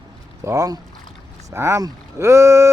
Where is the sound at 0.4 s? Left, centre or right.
Right.